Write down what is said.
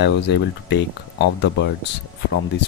I was able to take of the birds from this.